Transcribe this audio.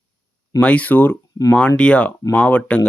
மைசூர், மாண்டியா மாவட்டங்கள்.